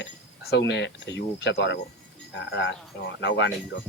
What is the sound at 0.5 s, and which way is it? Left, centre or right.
Speech, left.